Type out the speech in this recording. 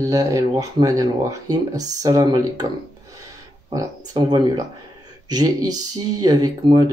Rahman ar-Rahim. Assalamu alaikum. Voilà, ça on voit mieux là. J'ai ici avec moi.